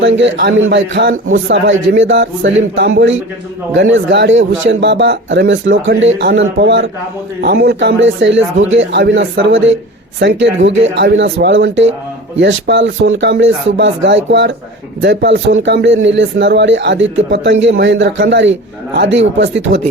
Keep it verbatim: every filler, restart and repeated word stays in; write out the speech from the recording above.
पतंगे, आमीनभाई खान, मुसाभाई जिमेदार, सलीम तांबोळी, गणेश गाडे, हुसेन बाबा, रमेश लोखंडे, आनंद पवार, अमोल कांबळे, शैलेश घोगे, अविनाश सरवदे, संकेत घोगे, अविनाश वाळवंटे, यशपाल सोनकांबळे, सुभाष गायकवाड, जयपाल सोनकांबळे, निलेश नरवाडे, आदित्य पतंगे, महेंद्र खंदारे आदी उपस्थित होते.